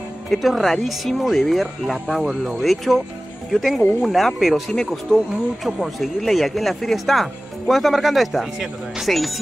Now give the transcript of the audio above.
Esto es rarísimo de ver la Power Glove. De hecho, yo tengo una, pero sí me costó mucho conseguirla y aquí en la feria está. ¿Cuánto está marcando esta? 600 también.